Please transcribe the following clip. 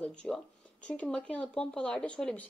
Acıyor. Çünkü makinalı pompalarda şöyle bir şey.